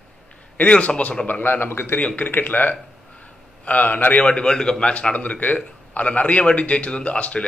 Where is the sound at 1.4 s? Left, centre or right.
Left.